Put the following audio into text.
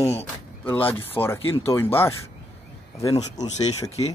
Pelo lado de fora aqui, não tô embaixo. Tá vendo os eixos aqui?